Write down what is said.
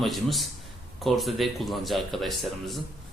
Amacımız Corsa D kullanıcı arkadaşlarımızın.